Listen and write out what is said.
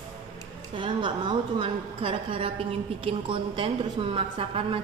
Saya nggak mau cuman gara-gara pingin bikin konten terus memaksakan.